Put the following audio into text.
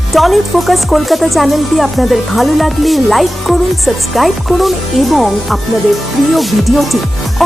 Tollywood focus Kolkata চ্যানেলটি আপনাদের ভালো লাগলে লাইক করুন, সাবস্ক্রাইব করুন এবং আপনাদের প্রিয় ভিডিওটি।